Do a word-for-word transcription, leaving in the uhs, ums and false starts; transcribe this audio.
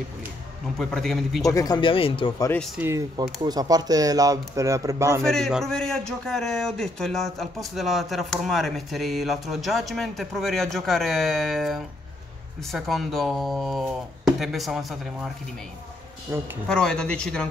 Deboli. Non puoi praticamente vincere. Qualche contro- cambiamento? Faresti qualcosa? A parte la, la pre-ban? Proverei, proverei a giocare, ho detto, il- al posto della terraformare metterei l'altro Judgment e proverei a giocare il secondo Tempesta Avanzata dei Monarchi di main. Ok. Però è da decidere.